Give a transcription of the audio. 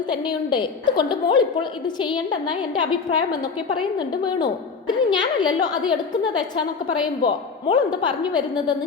തന്നെയുണ്ട്. അതുകൊണ്ട് മോൾ ഇപ്പോൾ ഇത് ചെയ്യേണ്ടെന്നാ എന്റെ അഭിപ്രായം എന്നൊക്കെ പറയുന്നുണ്ട് വേണു. ഇതിന് ഞാനല്ലല്ലോ അത് എടുക്കുന്നത് അച്ഛാന്നൊക്കെ പറയുമ്പോ മോൾ എന്ത് പറഞ്ഞു വരുന്നതെന്ന്.